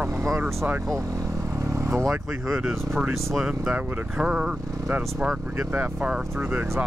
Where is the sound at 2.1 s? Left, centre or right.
Centre.